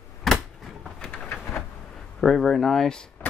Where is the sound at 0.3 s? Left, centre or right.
Centre.